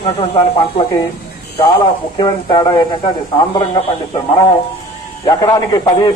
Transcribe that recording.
దాని పంటలకి చాలా ముఖ్యమైన తేడా ఏంటంటే అది సాంద్రంగా పండిస్తారు. మనం ఎకరానికి 10